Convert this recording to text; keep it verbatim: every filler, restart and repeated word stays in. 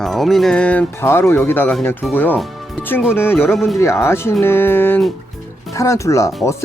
어미는 바로 여기다가 그냥 두고요. 이 친구는 여러분들이 아시는 타란툴라.